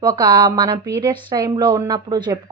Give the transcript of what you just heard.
ఒక మనం పీరియడ్స్ టైంలో ఉన్నప్పుడు.